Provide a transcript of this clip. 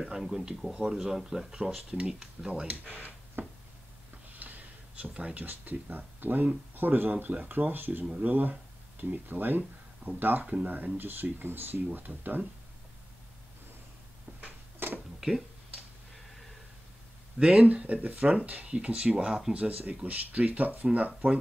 I'm going to go horizontally across to meet the line. So if I just take that line horizontally across using my ruler to meet the line, I'll darken that in just so you can see what I've done. Okay. Then at the front, you can see what happens is it goes straight up from that point.